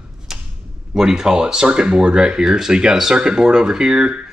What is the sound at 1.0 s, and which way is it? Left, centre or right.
Speech, centre.